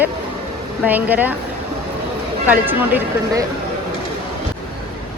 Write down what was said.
ഭയങ്കര കളിച്ചും കൊണ്ടിരിക്കുന്നുണ്ട്.